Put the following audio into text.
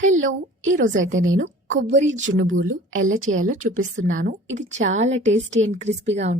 Hello, ఈరోజు అయితే నేను కొబ్బరి జున్ను బూర్లు ఎలా చేయాలో చూపిస్తున్నాను. ఇది చాలా టేస్టీ అండ్ క్రిస్పీగా.